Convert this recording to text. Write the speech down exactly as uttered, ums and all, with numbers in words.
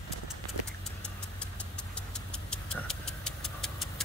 (no speech)